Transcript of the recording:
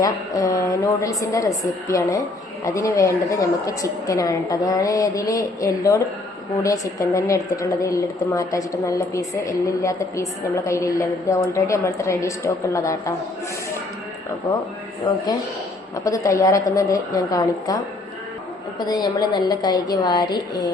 നൂഡിൽസിന്റെ റെസിപ്പിയാണ്. അതിന് വേണ്ടത് നമുക്ക് ചിക്കനാണ് കേട്ടോ. ഞാൻ ഇതിൽ എല്ലോട് കൂടിയ ചിക്കൻ തന്നെ എടുത്തിട്ടുള്ളത്. എല്ലെടുത്ത് മാറ്റാച്ചിട്ട് നല്ല പീസ്, എല്ലില്ലാത്ത പീസ് നമ്മളെ കയ്യിലില്ല. ഇത് ഓൾറെഡി നമ്മളടുത്ത് റെഡി സ്റ്റോക്ക് ഉള്ളതാട്ടോ. അപ്പോൾ ഓക്കെ, അപ്പോൾ ഇത് തയ്യാറാക്കുന്നത് ഞാൻ കാണിക്കാം. അപ്പോൾ ഇത് നമ്മൾ നല്ല കഴുകി വാരി.